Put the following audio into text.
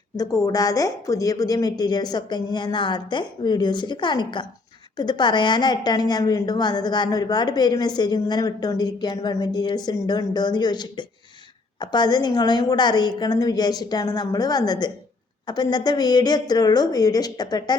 ഇത് കൂടാതെ പുതിയ പുതിയ മെറ്റീരിയൽസൊക്കെ ഇനി ഞാൻ നാളത്തെ വീഡിയോസിൽ കാണിക്കാം. അപ്പോൾ ഇത് പറയാനായിട്ടാണ് ഞാൻ വീണ്ടും വന്നത്. കാരണം ഒരുപാട് പേര് മെസ്സേജ് ഇങ്ങനെ വിട്ടുകൊണ്ടിരിക്കുകയാണ്, ബൺ മെറ്റീരിയൽസ് ഉണ്ടോ ഉണ്ടോ എന്ന് ചോദിച്ചിട്ട്. അപ്പോൾ അത് നിങ്ങളെയും കൂടെ അറിയിക്കണം എന്ന് വിചാരിച്ചിട്ടാണ് നമ്മൾ വന്നത്. അപ്പോൾ ഇന്നത്തെ വീഡിയോ ഇത്രയേ ഉള്ളൂ. വീഡിയോ ഇഷ്ടപ്പെട്ടാൽ